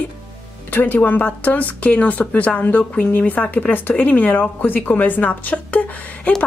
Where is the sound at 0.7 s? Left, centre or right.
Left.